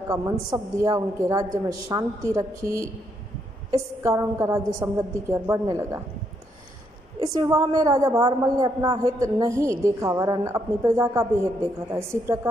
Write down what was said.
का मनसब दिया, उनके राज्य में शांति रखी। इस कारण उनका राज्य समृद्धि की ओर बढ़ने लगा। इस विवाह में राजा भारमल ने अपना हित नहीं देखा, वरन अपनी प्रजा का भी हित देखा था। इसी प्रकार।